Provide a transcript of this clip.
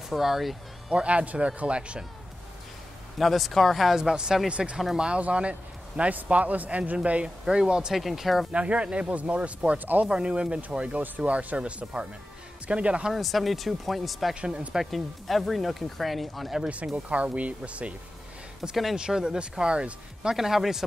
Ferrari or add to their collection. Now this car has about 7,600 miles on it. Nice spotless engine bay, very well taken care of. Now here at Naples Motorsports, all of our new inventory goes through our service department. It's gonna get a 172 point inspection, inspecting every nook and cranny on every single car we receive. It's gonna ensure that this car is not gonna have any